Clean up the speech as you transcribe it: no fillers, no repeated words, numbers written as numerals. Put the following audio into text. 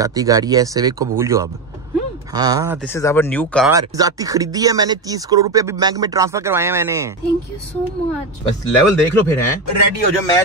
जाती गाड़ी है, सिविक को भूल जाओ अब। हाँ, this is our new car. जाती खरीदी है मैंने, 30 करोड़ रुपए अभी बैंक में ट्रांसफर करवाए हैं मैंने। Thank you so much. बस लेवल देख लो फिर, हैं रेडी हो जाओ, मैं।